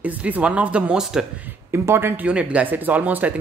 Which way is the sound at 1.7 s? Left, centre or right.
Right.